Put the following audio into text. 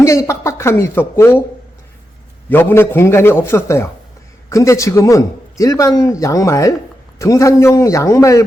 굉장히 빡빡함이 있었고 여분의 공간이 없었어요. 근데 지금은 일반 양말, 등산용 양말.